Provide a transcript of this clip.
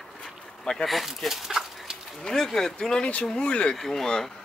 Maar ik heb ook een kip. Nugget, doe nou niet zo moeilijk, jongen.